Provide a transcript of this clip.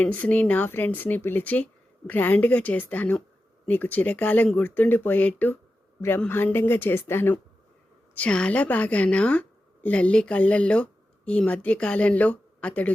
ఫ్రెండ్స్ని నా ఫ్రెండ్స్ని పిలిచి గ్రాండ్గా చేస్తాను. నీకు చిరకాలం గుర్తుండిపోయేట్టు బ్రహ్మాండంగా చేస్తాను. చాలా బాగానా? లల్లి కళ్ళల్లో ఈ మధ్యకాలంలో అతడు